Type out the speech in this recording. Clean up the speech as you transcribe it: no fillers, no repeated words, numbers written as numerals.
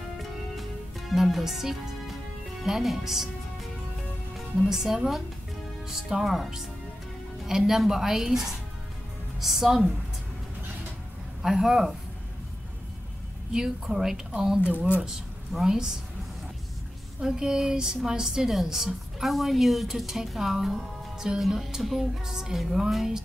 Number 6, planets. Number 7, stars. And number 8, sun. I hope you correct all the words, right? Okay, my students, I want you to take out the notebooks and write.